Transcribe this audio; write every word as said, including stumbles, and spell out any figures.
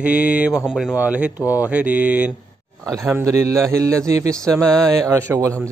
Muhammadin wa alihi tahirin. Alhamdulillahillazi fis samai arsha walhamdu.